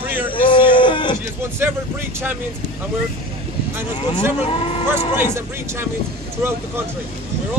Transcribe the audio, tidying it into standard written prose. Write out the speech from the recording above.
Career this year. She has won several breed champions and has won several first prize and breed champions throughout the country. We're